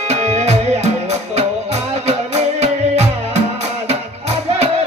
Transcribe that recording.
આવો તો આજ રે આજ, આજ.